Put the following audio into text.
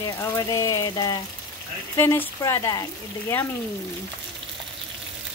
Over there, the finished product, the yummy.